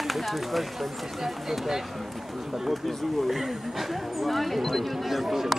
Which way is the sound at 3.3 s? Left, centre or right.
Centre.